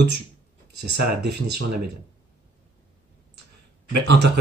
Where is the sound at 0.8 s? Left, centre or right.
Right.